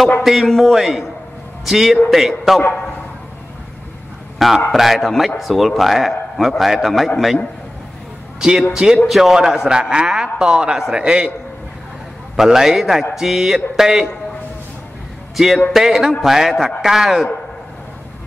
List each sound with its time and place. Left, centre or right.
0.2 s a man's voice: centre
4.4 s a man's voice: centre
8.4 s a man's voice: centre
12.4 s a man's voice: centre
15.3 s a man's voice: centre